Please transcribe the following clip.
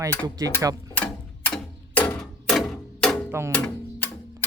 ไม่จุกจิกครับ ต้อง